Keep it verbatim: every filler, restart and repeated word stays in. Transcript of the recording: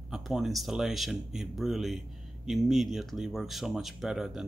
Upon installation, it really immediately works so much better than